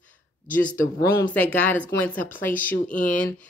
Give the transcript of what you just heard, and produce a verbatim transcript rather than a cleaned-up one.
just the rooms that God is going to place you in.